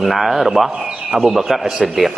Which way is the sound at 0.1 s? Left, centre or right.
Centre.